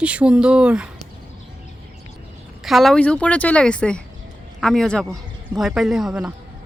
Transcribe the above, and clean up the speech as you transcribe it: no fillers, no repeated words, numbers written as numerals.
কি সুন্দর। খালা ওই যে উপরে চলে গেছে, আমিও যাব, ভয় পাইলে হবে না।